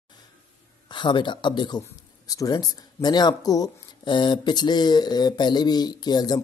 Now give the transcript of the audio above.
हाँ बेटा, अब देखो स्टूडेंट्स, मैंने आपको पिछले पहले भी के एग्जाम।